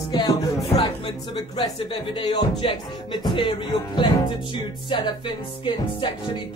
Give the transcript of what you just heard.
Scale, fragments of aggressive everyday objects, material plenitude, seraphim skin, sexually.